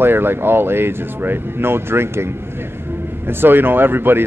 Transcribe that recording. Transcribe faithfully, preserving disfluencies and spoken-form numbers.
Player, like all ages, right? No drinking. And so, you know, everybody.